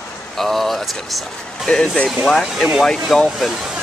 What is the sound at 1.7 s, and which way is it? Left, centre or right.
Speech, centre.